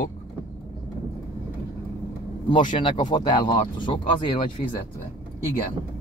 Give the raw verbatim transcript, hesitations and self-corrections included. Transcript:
Most jönnek a fotelharcosok, azért vagy fizetve. Igen.